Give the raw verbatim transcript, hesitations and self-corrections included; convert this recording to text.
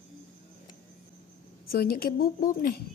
Rồi những cái búp búp này.